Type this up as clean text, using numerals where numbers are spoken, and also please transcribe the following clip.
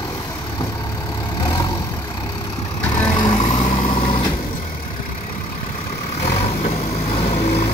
(no speech)